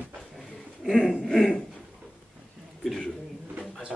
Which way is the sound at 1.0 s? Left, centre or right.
Centre.